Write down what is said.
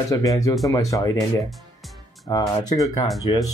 这边就这么小一点点，啊，这个感觉。